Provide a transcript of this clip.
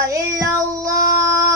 Illallah.